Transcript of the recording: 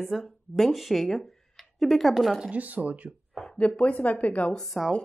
Bem cheia de bicarbonato de sódio. Depois você vai pegar o sal.